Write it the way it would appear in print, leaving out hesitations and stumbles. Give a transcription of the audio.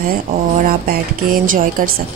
है और आप बैठ के एंजॉय कर सकते।